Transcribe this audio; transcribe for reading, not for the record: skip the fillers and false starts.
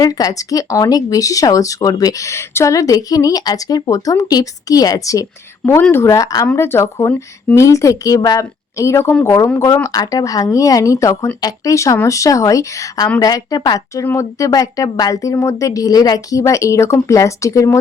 কাজকে অনেক বেশি সহজ করবে। চলো দেখে নিই আজকের প্রথম টিপস কি আছে। বন্ধুরা, আমরা যখন মিল থেকে বা এই রকম গরম গরম আটা ভাঙিয়ে আনি তখন একটাই সমস্যা হয়, আমরা একটা পাত্রের মধ্যে বা একটা বালতির মধ্যে ঢেলে রাখি বা এইরকম প্লাস্টিকের মধ্যে।